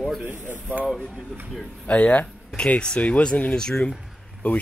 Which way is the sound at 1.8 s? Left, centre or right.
Left.